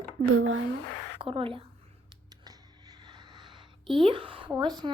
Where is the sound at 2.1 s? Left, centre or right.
Centre.